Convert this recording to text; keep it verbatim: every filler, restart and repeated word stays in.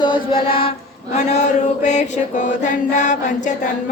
మనోరూపేక్షు కోదండ పంచతన్మ.